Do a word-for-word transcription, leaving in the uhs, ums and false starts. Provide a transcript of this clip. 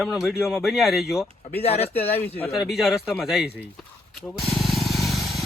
એમનો વિડીયોમાં બન્યા રહેજો. બીજા રસ્તે જ આવી છે. અત્યારે બીજા રસ્તામાં જાય છે ઈ. બરોબર.